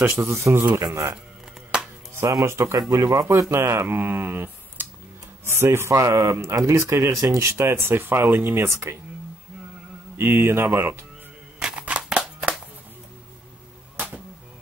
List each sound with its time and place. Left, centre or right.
0.0 s speech: right
0.7 s speech: right
1.7 s music: centre
2.4 s speech: right
3.4 s speech: right
8.6 s speech: right
10.1 s speech: right
11.6 s a sound: centre
13.9 s a sound: right